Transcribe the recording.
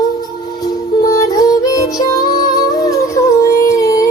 মাধবী চাঁদ হয়ে।